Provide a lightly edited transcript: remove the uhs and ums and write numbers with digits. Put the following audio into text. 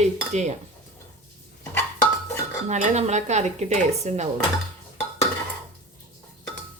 Wait ചെയ്യാം, എന്നാലേ നമ്മളെ കറിക്ക് ടേസ്റ്റ് ഉണ്ടാവുള്ളൂ.